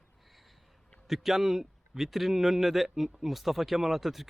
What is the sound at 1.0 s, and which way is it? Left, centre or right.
A man's voice, centre.